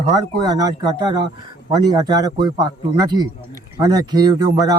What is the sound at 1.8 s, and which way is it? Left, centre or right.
Speech, centre.